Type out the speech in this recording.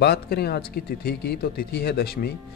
बात करें आज की तिथि की तो तिथि है दशमी।